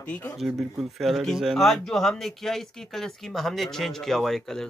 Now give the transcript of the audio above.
ठीक है जी, बिल्कुल प्यारा डिजाइन। आज जो हमने किया इसकी कलर स्कीम हमने चेंज किया हुआ है कलर।